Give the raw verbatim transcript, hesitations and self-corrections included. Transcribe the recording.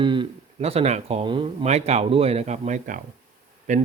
ลักษณะของไม้เก่าด้วยนะครับ ไม้เก่า เป็น